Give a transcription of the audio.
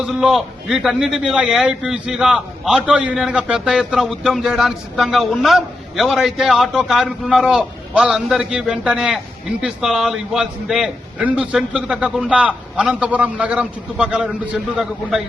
రోజుల్లో వీటన్నిటి మీద ఏఐటీయూసీగా ఆటో యూనియన్ గా పెద్ద ఎత్తున ఉద్యమం చేయడానికి సిద్ధంగా ఉన్నాం. ఎవరైతే ఆటో కార్మికులు ఉన్నారో వాళ్ళందరికీ వెంటనే ఇంటి స్థలాలు ఇవ్వాల్సిందే. 2 సెంట్లకు తగ్గకుండా అనంతపురం నగరం చుట్టుపక్కల 2 సెంట్లు తగ్గకుండా.